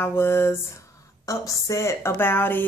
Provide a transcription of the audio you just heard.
I was upset about it.